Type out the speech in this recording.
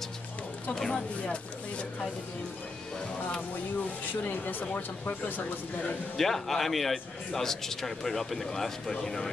Talk about the play that tied the game. Were you shooting against the boards on purpose, or was it that? Yeah, I mean, I was just trying to put it up in the glass, but, you know,